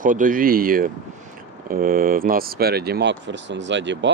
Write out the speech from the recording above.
Ходові в нас спереді Макферсон, ззаді.